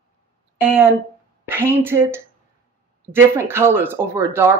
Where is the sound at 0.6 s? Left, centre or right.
Centre.